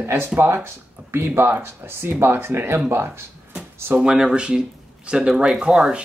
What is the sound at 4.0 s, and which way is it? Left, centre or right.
Speech, centre.